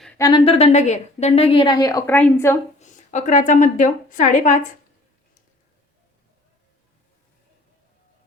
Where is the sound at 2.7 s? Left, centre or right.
Left.